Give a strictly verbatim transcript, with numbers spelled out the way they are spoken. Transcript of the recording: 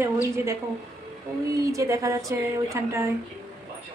ওই যে দেখো, ওই যে দেখা যাচ্ছে ওইখানটায়।